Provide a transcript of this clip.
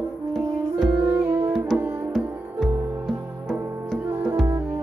(no speech)